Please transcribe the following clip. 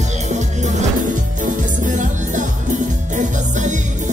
Esmeralda, estás ahí.